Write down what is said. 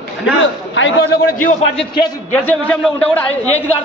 ఇప్పుడు హైకోర్టులో కూడా జీవో 46 కేసు గెలిచే విషయంలో ఉంటే కూడా ఏది.